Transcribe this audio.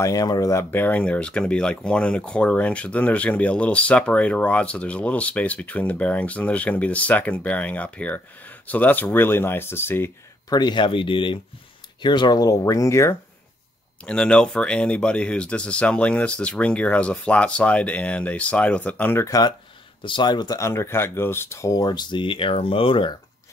Diameter of that bearing there is going to be like 1 1/4 inch. And then there's going to be a little separator rod, so there's a little space between the bearings. And there's going to be the second bearing up here. So that's really nice to see. Pretty heavy duty. Here's our little ring gear. And a note for anybody who's disassembling this, this ring gear has a flat side and a side with an undercut. The side with the undercut goes towards the Aermotor.